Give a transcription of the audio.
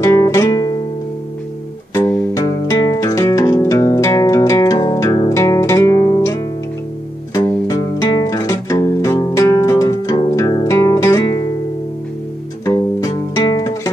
(no speech)